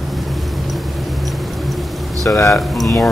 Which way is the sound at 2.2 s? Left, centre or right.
Left.